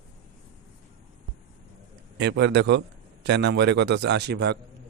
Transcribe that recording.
এরপর দেখো 4 নম্বরে কত আছে? 80 ভাগ।